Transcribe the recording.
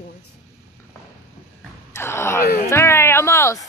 Oh, it's all right, almost.